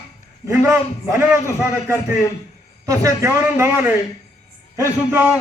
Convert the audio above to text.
भीमराव भालेरावचं स्वागत करतील. तसेच देवानंद धमाले हे सुद्धा.